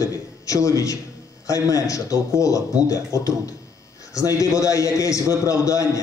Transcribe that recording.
Тобі, чоловіче, хай менше довкола буде отрути. Знайди бодай якесь виправдання.